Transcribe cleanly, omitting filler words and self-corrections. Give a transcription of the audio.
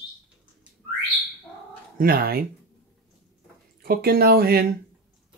Nein. Guck genau hin.